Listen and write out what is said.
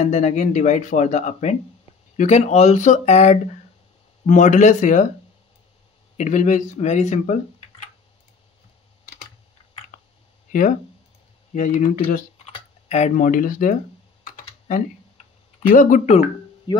And then again divide for the append. You can also add modulus here. It will be very simple. Here you need to just add modulus there, and you are good to go.